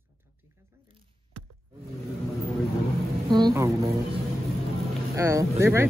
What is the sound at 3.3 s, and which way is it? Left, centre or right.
A woman's voice, centre.